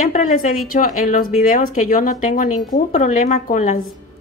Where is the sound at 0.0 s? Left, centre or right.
Left.